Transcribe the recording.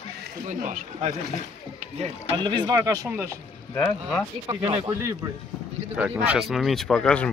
Да, два. Ikën ekuilibri. Так, ну сейчас мы Мич покажем.